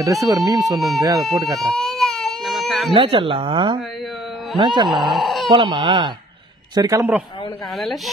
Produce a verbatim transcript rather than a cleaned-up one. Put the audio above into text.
ட்ரெஸ்ஸுக்கு ஒரு மீம்ஸ் வந்து அதை போட்டு காட்டுறேன். என்ன சொல்லலாம் என்ன சொல்லலாம், போலாமா? சரி கிளம்புறோம். அவனுக்கு அனல.